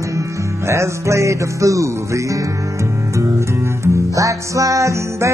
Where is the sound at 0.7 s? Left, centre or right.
Right.